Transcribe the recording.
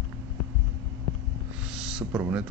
Super bonito.